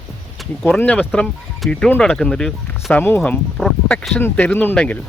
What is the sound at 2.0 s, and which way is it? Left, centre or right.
Speech, centre.